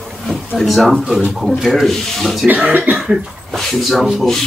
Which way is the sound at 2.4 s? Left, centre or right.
Right.